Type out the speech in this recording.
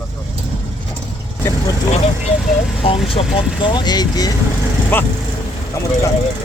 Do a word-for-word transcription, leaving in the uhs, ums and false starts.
প্রচুর হংসপদ্ম, এই যে বাহ চমৎকার।